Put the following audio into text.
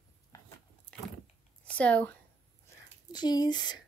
So, geez.